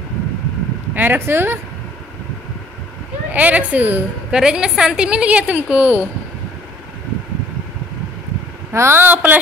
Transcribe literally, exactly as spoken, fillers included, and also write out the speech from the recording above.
ए रक्सू, ए रक्सू, करेज में शांति मिल गया तुमको? हाँ।